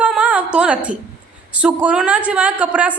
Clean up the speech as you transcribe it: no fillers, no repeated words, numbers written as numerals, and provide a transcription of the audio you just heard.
આવતો નથી. શું કોરોના જેવા કપરા